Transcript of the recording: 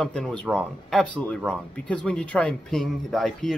Something was wrong, absolutely wrong, because when you try and ping the IP